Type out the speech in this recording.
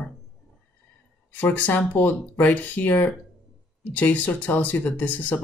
For example, right here, JSTOR tells you that this is